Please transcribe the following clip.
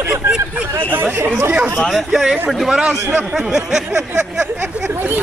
इसकी क्या, एक मिनट दोबारा हंसना।